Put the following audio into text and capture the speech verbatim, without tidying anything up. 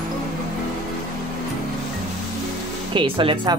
Okay, so let's have